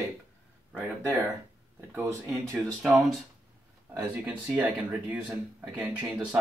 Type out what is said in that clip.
Right up there that goes into the stones. As you can see, I can reduce and again change the size.